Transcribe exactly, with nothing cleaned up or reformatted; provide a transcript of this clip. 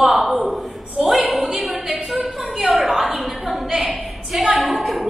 좋아하고 거의 옷 입을 때 쿨 톤 계열을 많이 입는 편인데 제가 이렇게.